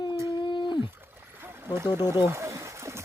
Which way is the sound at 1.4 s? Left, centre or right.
Right.